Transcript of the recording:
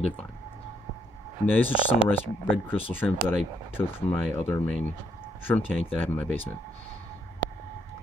Do fine. Now these are just some red crystal shrimp that I took from my other main shrimp tank that I have in my basement.